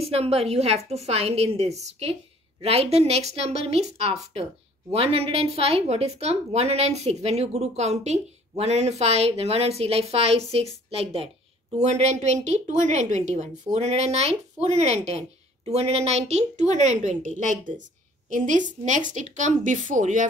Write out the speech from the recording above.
Number you have to find in this. Okay, write the next number means after 105, what is come? 106. When you go to counting, 105, then 106, like 5, 6, like that. 220, 221, 409, 410, 219, 220, like this. In this next it come before. You have